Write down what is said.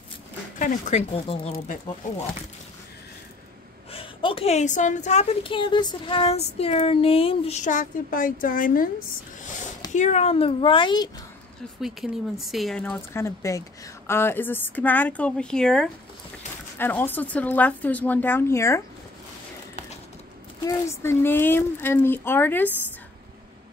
Kind of crinkled a little bit, but oh well. Okay, so on the top of the canvas, it has their name, Distracted by Diamonds. Here on the right, if we can even see, I know it's kind of big, is a schematic over here. And also to the left, there's one down here. Here's the name and the artist.